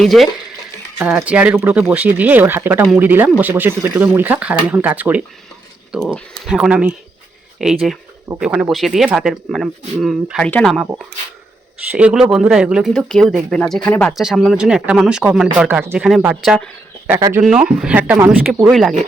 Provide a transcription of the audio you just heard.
এই যে চেয়ারের উপর ওকে বসিয়ে দিয়ে ওর হাতে কটা মুড়ি দিলাম, বসে বসে টুকে টুকে মুড়ি খাক, আর আমি এখন কাজ করি। তো এখন আমি এই যে ওকে ওখানে বসিয়ে দিয়ে ভাতের মানে হাঁড়িটা নামাবো। এগুলো বন্ধুরা, এগুলো কিন্তু কেউ দেখবে না। যেখানে বাচ্চা সামলানোর জন্য একটা মানুষ কম মানে দরকার, যেখানে বাচ্চা দেখার জন্য একটা মানুষকে পুরোই লাগে।